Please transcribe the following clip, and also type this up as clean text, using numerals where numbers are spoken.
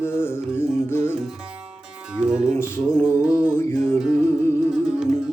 Ellerinden yolun sonu görünür.